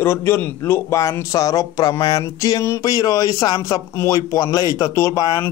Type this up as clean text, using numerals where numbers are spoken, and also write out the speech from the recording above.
រថយន្តលក់បានសរុបប្រមាណជាង231,000លេខទទួលបាន។